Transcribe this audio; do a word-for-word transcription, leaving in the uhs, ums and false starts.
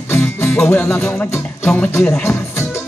Well, well, I'm gonna get, gonna get a house.